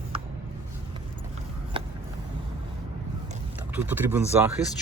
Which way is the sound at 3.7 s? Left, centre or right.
Centre.